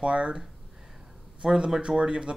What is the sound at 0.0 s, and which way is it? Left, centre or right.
Speech, right.